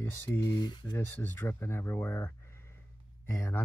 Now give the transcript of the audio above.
You see this is dripping everywhere, and I'm